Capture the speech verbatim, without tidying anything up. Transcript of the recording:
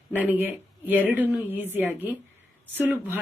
ನನಗೆ ಎರಡನ್ನೂ ಈಸಿಯಾಗಿ ಸುಲಭ.